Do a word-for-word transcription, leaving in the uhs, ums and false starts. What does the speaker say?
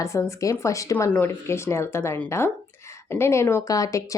పర్సన్స్కే first మన notification వెళ్తుందంట. అంటే నేను ఒక టెక్.